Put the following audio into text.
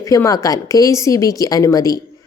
ലഭ്യമാക്കാൻ കെഎസ്ഇബിക്ക് അനുമതി.